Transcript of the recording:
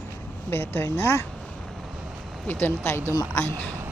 Better na. Dito na tayo dumaan.